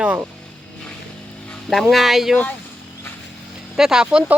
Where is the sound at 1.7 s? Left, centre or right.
Centre.